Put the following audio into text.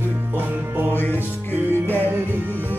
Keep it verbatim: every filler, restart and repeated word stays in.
On pois kyyneliin.